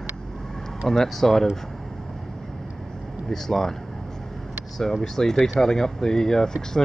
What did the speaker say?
On that side of this line. So obviously detailing up the fixed